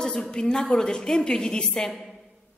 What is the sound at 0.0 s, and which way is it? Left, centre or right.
A woman's voice, centre.